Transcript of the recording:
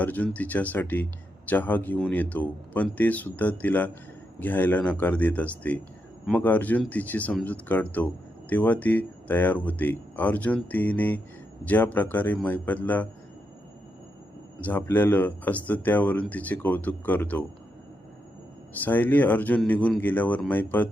अर्जुन तिच्यासाठी चहा घेऊन येतो, पण ते सुद्धा तिला घ्यायला नकार देत असते. मग अर्जुन तिची समजूत काढतो तेव्हा ती तयार होते. अर्जुन तिने ज्या प्रकारे महिपतला झापलेलं असतं त्यावरून तिचे कौतुक करतो. सायली अर्जुन निघून गेल्यावर महिपत.